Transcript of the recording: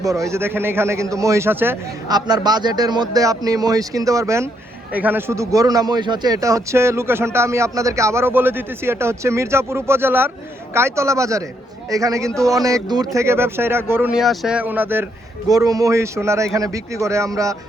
বড়। এই যে দেখেন এখানে কিন্তু মহিষ আছে, আপনার বাজেটের মধ্যে আপনি মহিষ কিনতে পারবেন। এখানে শুধু গরু না মহিষ আছে। এটা হচ্ছে লোকেশনটা আমি আপনাদেরকে আবারও বলে দিতেছি, এটা হচ্ছে মির্জাপুর উপজেলার কাইতলা বাজারে। এখানে কিন্তু অনেক দূর থেকে ব্যবসায়ীরা গরু নিয়ে আসে, ওনাদের গরু মহিষ ওনারা এখানে বিক্রি করে। আমরা